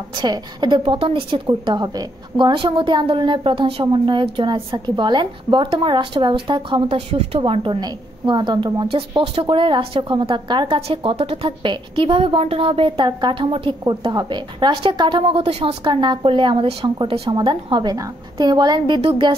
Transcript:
আছে, এদের পতন নিশ্চিত করতে হবে। গণসংহতি আন্দোলনের প্রধান সমন্বয়ক জোনায়েদ সাকি বলেন, বর্তমান রাষ্ট্র ব্যবস্থায় ক্ষমতার সুষ্ঠু বন্টন নেই। গণতন্ত্র মঞ্চে স্পষ্ট করে রাষ্ট্রের ক্ষমতা কার কাছে কতটা থাকবে, কিভাবে বন্টন হবে তার কাঠামো ঠিক করতে হবে। রাষ্ট্রের কাঠামোগত সংস্কার না করলে আমাদের সংকটের সমাধান হবে না। তিনি বলেন, বিদ্যুৎ, গ্যাস।